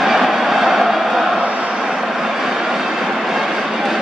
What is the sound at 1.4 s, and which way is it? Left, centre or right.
Vehicle, right.